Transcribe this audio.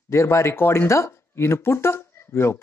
Thereby recording the input wave.